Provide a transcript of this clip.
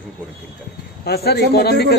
Quarantine करेंगे। Sir, economical.